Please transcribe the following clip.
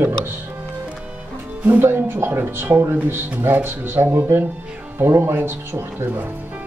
ნუ დაიმწუხრებ ცხოვრების ნაწილს, ამბობენ, ბოლო მაინც მწუხდება.